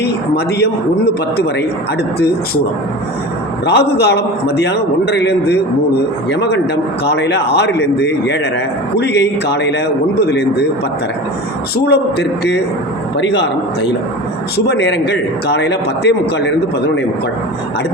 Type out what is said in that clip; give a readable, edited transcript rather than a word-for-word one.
மதியம் 1:10 வரை. அடுத்து சூலம். ராகு காலம் மத்தியானம் 1:30லேருந்து 3, யமகண்டம் காலையில் 6லேருந்து 7:30, குளிகை காலையில் 9லேருந்து 10:30. சூலம் தெற்கு, பரிகாரம் தைலம். சுப நேரங்கள் காலையில் 10:45லேருந்து 11:45. அடுத்து.